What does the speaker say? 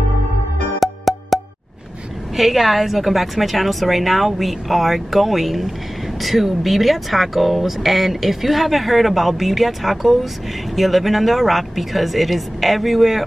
Hey guys, welcome back to my channel. So right now we are going to Birria Tacos, and if you haven't heard about Birria Tacos, you're living under a rock because it is everywhere.